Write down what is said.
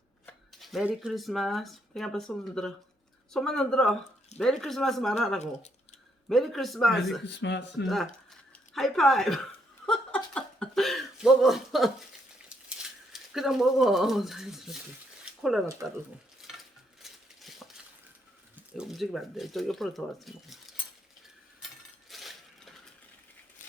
Merry Christmas. 태경 아빠 손 흔들어. 손만 흔들어. Merry Christmas 말하라고. Merry Christmas. Merry Christmas. 자, 하이파이브. 먹어. 그냥 먹어. 자연스럽게. 콜라나 따르고. 이거 움직이면 안 돼. 이쪽 옆으로 더 와서 먹어.